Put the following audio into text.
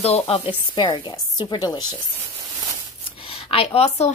Of asparagus, super delicious. I also